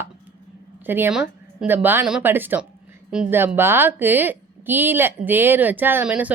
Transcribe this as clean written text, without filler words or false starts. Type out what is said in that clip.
சரியாம்மா? இந்த பா நம்ம படிச்சிட்டோம். இந்த பாக்கு கீழே ஜேர் வச்சா அதை நம்ம என்ன